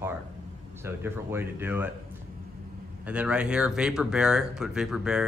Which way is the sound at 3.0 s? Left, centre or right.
Centre.